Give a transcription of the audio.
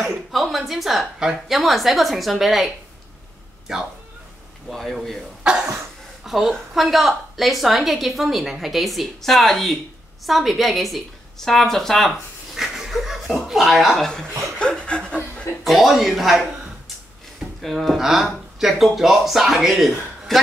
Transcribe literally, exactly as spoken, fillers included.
好，問詹 Sir，係。有冇人寫過情信俾你？有。哇，好嘢喎！好，坤哥，你想嘅結婚年齡係幾時？三十二。生 B B 係幾時？三十三。好快啊！果然係係啊，即係谷咗三十幾年。